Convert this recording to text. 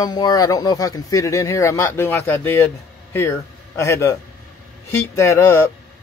Somewhere, I don't know if I can fit it in here. I might do like I did here. I had to heat that up.